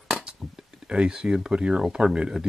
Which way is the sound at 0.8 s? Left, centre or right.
Centre.